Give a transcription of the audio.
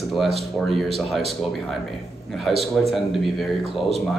The last 4 years of high school behind me. In high school, I tended to be very closed-minded.